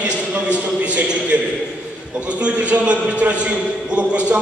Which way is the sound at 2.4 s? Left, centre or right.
Right.